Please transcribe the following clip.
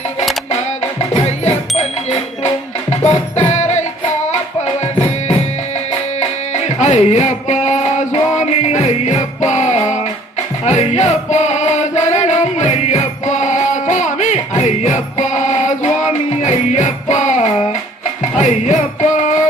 சிவன் மகன் ஐயப்பன் என்றும் பக்தரை காப்பவனே. ஐயப்பா சுவாமி ஐயப்பா, ஐயப்பா சரணம் ஐயப்பா. சுவாமி ஐயப்பா சுவாமி ஐயப்பா, ஐயப்பா.